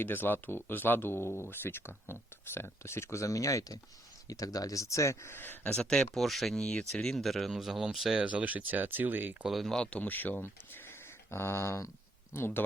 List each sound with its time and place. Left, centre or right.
0.0 s speech: left
5.7 s speech: centre
6.6 s speech: centre
8.2 s speech: right
9.5 s speech: centre
9.7 s speech: centre
10.0 s speech: left
11.3 s speech: left